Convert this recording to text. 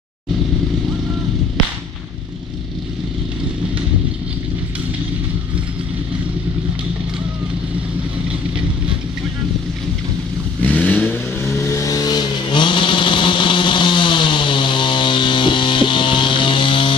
(no speech)